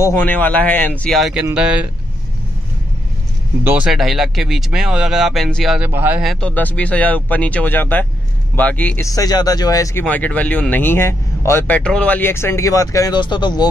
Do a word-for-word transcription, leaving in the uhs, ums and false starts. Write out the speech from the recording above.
वो होने वाला है N C R के अंदर दो से ढाई लाख के बीच में, और अगर आप N C R से बाहर हैं तो दस बीस हज़ार ऊपर नीचे हो जाता है। बाकी इससे ज़्यादा जो है इसकी मार्केट वैल्यू नहीं है। और पेट्रोल वाली एक्सेंट की बात करें दोस्तों तो वो।